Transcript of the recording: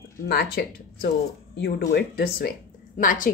Match it. So you do it this way. Matching.